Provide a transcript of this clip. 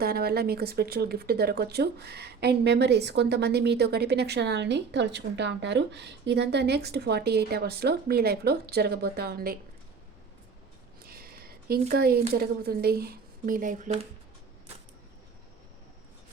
దానివల్ల మీకు spiritual gift దొరకవచ్చు. And memories, కొంతమంది మీతో గడిపిన క్షణాలని తలుచుకుంటూ ఉంటారు. ఇదంతా నెక్స్ట్ 48 అవర్స్లో మీ లైఫ్లో జరగబోతూ ఉంది. ఇంకా ఏం జరగబోతుంది మీ లైఫ్లో?